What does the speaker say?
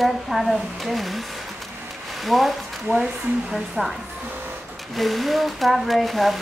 That part of jeans. What was precise? The real fabric of.